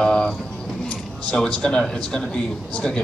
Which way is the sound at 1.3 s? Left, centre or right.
Centre.